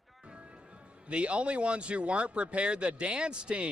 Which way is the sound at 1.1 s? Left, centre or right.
Right.